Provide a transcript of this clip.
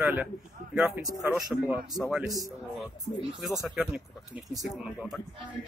Игра, в принципе, хорошая была, пасовались. Вот. Не повезло сопернику, как-то у них не сыграно было так.